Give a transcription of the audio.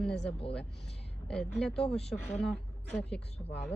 Не забули. Для того, щоб воно зафіксувалося.